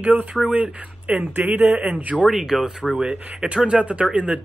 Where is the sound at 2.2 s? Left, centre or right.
Centre.